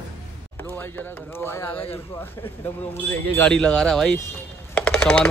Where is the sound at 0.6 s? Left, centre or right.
Centre.